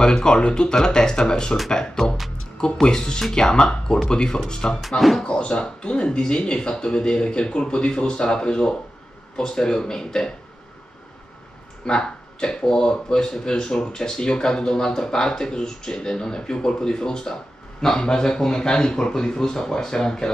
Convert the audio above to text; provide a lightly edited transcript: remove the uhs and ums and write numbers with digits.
Il collo e tutta la testa verso il petto. Ecco, questo si chiama colpo di frusta. Ma una cosa, tu nel disegno hai fatto vedere che il colpo di frusta l'ha preso posteriormente. Ma cioè può essere preso solo, cioè se io cado da un'altra parte cosa succede? Non è più colpo di frusta? No, in base a come cadi il colpo di frusta può essere anche la